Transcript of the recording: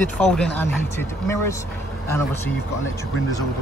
Folding and heated mirrors, and obviously you've got electric windows all the